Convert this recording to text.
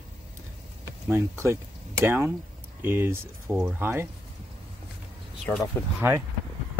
Mine click down is for high. Start off with high.